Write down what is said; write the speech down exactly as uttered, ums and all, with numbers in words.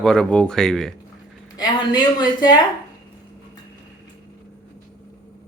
পরে বউ খাইবে। এখন নিয়ম হয়েছে।